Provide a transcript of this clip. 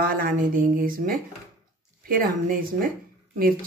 उबाल आने देंगे इसमें। फिर हमने इसमें मिर्च।